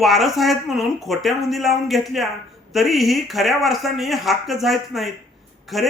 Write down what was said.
वारस आहेत म्हणून खोट्या नोंदी लावून घेतल्या तरीही खऱ्या वारसाने हक्क जायत नाहीत. खरे.